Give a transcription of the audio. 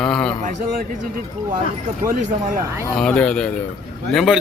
పైసలు తోలిస్తాం మళ్ళా. అదే అదే అదే. నెంబర్.